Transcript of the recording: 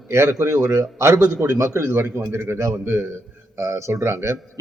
ஏறக்குறைய ஒரு 60 கோடி மக்கள் இது வரைக்கும் வந்திருக்கிறதா வந்து சொல்றாங்க.